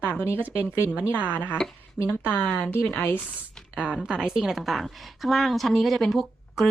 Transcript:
ต่างๆ ตัวนี้ก็จะเป็นกลิ่นวานิลานะคะ มีน้ำตาลที่เป็นไอซ์น้ำตาลไอซิ่งอะไรต่างๆ ข้างล่างชั้นนี้ก็จะเป็นพวกเกลือ